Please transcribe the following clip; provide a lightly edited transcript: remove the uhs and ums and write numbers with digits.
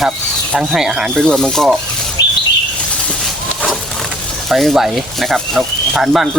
ครับ ทั้งให้อาหารไปด้วยมันก็ ไปไม่ไหวนะครับ เราผ่านบ้าน